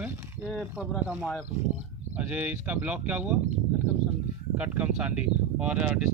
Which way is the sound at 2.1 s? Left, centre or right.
Right.